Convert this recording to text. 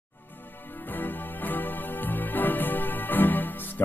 (no speech)